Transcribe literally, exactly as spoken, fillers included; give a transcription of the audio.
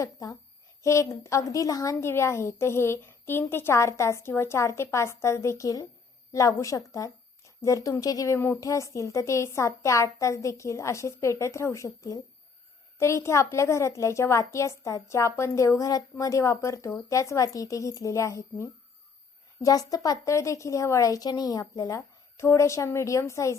शकता, हे एक अगदी लहान दिवे आहे, तर हे तीन ते चार तास किंवा चार ते पाच तास देखील लागू शकतात. जर तुमचे दिवे मोठे असतील तर ते सात ते आठ तास देखील असेच पेटत राहू शकतील. तर इथे आपल्या घरातल्या ज्या वाती असतात, ज्या आपण देवघरामध्ये वापरतो, त्याच वाती इथे घेतलेल्या आहेत मी. जास्त पातळ देखील ह्या वळायच्या नाही आपल्याला, थोड्याशा मीडियम साईज.